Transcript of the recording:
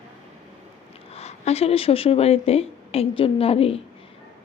আসলে শ্বশুরবাড়িতে একজন নারী।